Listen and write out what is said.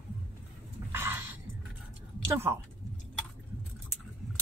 正好。